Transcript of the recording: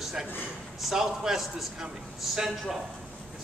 Sector. Southwest is coming. Central is